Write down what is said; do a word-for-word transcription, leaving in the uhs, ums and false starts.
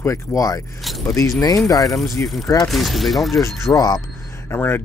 Quick why. But these named items, you can craft these 'cause they don't just drop. And we're gonna